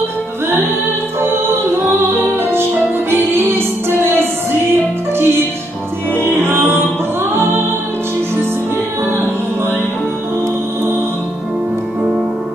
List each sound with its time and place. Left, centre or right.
1.2 s music: right